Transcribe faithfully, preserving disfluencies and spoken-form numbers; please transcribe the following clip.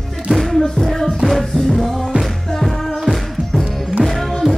Said to myself, what's it all about? And now I know.